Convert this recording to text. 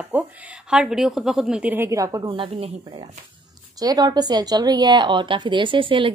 आपको हर वीडियो खुद ब खुद मिलती रहेगी और आपको ढूंढना भी नहीं पड़ेगा। चेट और पे सेल चल रही है और काफ़ी देर से सेल लगी।